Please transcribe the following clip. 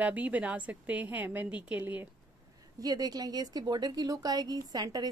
भी बना सकते हैं मेहंदी के लिए। ये देख लेंगे, इसके बॉर्डर की लुक आएगी, सेंटर।